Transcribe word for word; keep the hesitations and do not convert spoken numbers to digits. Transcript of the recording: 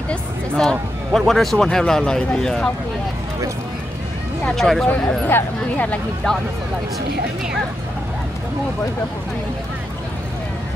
This No. What what restaurant have like, like the uh, Healthy. Which We had like try this one, yeah. burger, We had we had like McDonald's for lunch. More burger for me.